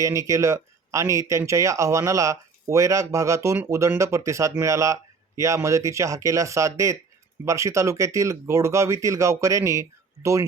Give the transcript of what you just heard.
यांनी केलं आणि त्यांच्या या आव्हानाला वैराग भागातून उदंड प्रतिसाद मिळाला. या मदतीच्या हाकेला साथ देत बार्शी तालुक्यातील गौडगाव येथील गावकऱ्यांनी 200.